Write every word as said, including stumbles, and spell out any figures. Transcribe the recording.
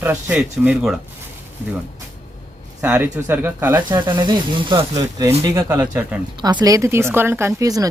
Trust చేయొచ్చు మీరు కూడా. ఇదిగోండి, శారీ చూసారుగా. కలర్ చార్ట్ అనేది దీంట్లో అసలు ట్రెండీగా కలర్ చార్ట్ అండి. అసలు ఏది తీసుకోవాలని కన్ఫ్యూజన్.